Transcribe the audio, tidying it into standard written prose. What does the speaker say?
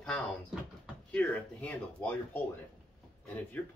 Pounds here at the handle while you're pulling it. And if you're